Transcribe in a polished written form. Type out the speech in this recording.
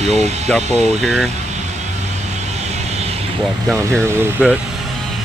The old depot here. Walk down here a little bit.